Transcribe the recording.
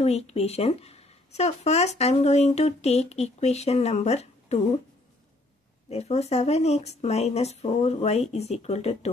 Equation. So first I am going to take equation number 2. Therefore 7x minus 4y is equal to 2.